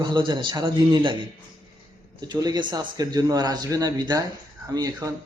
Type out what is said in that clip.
ভালো জানে, সারাদিনই লাগে। তো চলে গেছে আজকের জন্য, আর আসবে না বিদায়। আমি এখন।